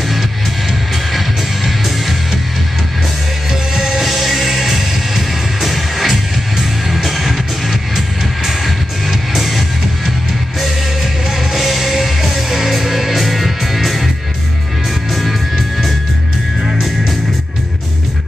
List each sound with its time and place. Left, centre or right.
3.7 s music: centre
4.0 s music: centre
9.3 s music: centre
11.5 s music: centre
15.1 s music: centre